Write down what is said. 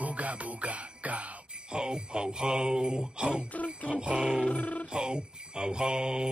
Booga booga ga. Ho ho ho ho ho ho ho ho ho.